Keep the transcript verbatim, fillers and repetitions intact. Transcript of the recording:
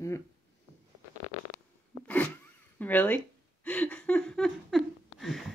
Really?